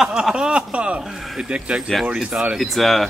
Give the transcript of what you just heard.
The deck jokes have already started. It's